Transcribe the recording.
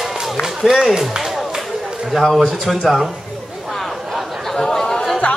OK，大家好，我是村长。村长。